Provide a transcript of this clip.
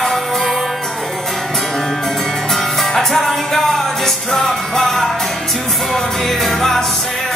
I tell him God just dropped by to forgive our sins.